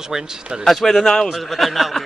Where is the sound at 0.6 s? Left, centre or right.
Centre.